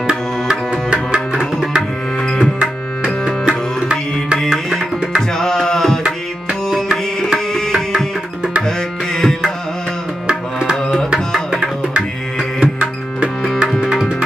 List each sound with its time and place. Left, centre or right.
0.1 s tabla: centre
3.4 s tabla: centre
5.4 s music: centre
7.3 s tabla: centre
10.2 s tabla: centre
12.7 s music: right